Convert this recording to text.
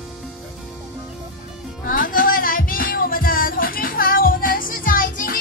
好，各位来宾，我们的童军团，我们的市长已经。